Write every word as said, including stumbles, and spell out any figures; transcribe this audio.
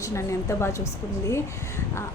నన్ను ఎంతో బాగా చూసుకుంది.